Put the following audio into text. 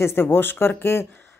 से वॉश करके।